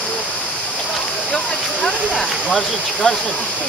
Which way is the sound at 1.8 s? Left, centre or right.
Centre.